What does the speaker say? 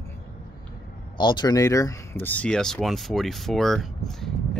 Alternator, the CS144.